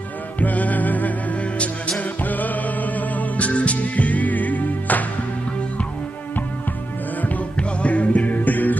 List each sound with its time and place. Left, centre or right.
0.4 s music: left
7.2 s music: left